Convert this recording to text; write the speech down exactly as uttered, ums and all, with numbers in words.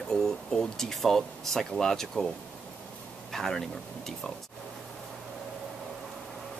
Old, old default psychological patterning or defaults.